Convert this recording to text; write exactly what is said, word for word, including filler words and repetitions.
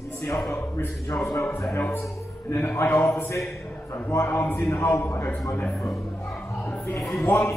You see I've got wrist control as well because that helps. And then I go opposite, so right arm's in the hole, I go to my left foot. If you want,